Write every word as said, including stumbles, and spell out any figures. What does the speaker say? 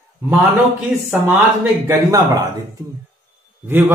मानव की समाज में गरिमा बढ़ा देती हैं। वे।